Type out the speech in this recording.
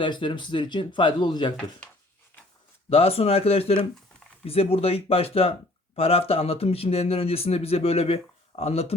Arkadaşlarım sizler için faydalı olacaktır. Daha sonra arkadaşlarım bize burada ilk başta paragrafta anlatım biçimlerinden öncesinde bize böyle bir anlatım